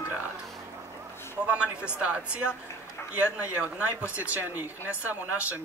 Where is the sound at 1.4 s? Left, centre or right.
Centre.